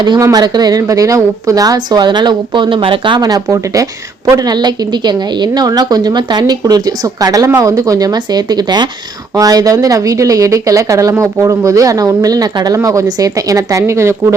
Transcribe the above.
அதிகமாக மறக்கிறது என்னென்னு பார்த்தீங்கன்னா உப்பு தான். ஸோ அதனால் உப்பை வந்து மறக்காமல் நான் போட்டு நல்லா கிண்டிக்கங்க. என்ன ஒன்றா கொஞ்சமாக தண்ணி குடிச்சு. ஸோ கடலை மாவு வந்து கொஞ்சமாக சேர்த்துக்கிட்டேன். இதை வந்து நான் வீடியோவில் எடுக்கலை கடலை மாவு போடும்போது. ஆனால் உண்மையிலே நான் கடலை மாவு கொஞ்சம் சேர்த்தேன். ஏன்னா தண்ணி கொஞ்சம் கூட.